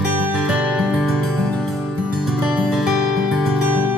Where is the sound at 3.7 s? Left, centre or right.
Right.